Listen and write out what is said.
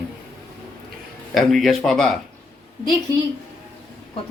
এখন কি গ্যাস পাবা? দেখি।